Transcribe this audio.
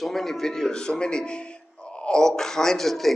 So many videos, so many, all kinds of things.